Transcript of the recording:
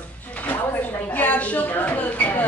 That was in Yeah, she'll put the.